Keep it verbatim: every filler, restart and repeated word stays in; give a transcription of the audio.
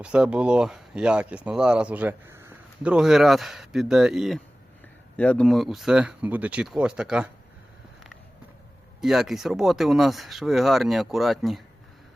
Все було якісно. Зараз вже другий ряд піде, і я думаю, усе буде чітко. Ось така якість роботи у нас. Шви гарні, акуратні.